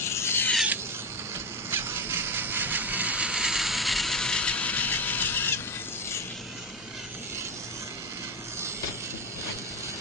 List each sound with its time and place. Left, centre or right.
0.1 s filing: left
1.7 s vehicle: right; by 5.6 s left